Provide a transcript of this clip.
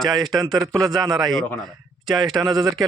40 ton तर plus जाणार आहे. एवढं होणार आहे. 40 टनाचं जर.